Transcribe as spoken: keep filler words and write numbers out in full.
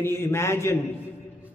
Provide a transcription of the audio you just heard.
You imagine?